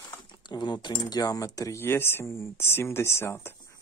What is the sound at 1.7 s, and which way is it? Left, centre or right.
Speech, left.